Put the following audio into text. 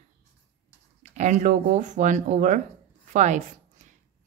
and log of 1 over 5.